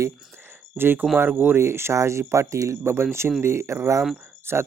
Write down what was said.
Jaykumar Gore, Shahaji Patil, Baban Shinde, Ram.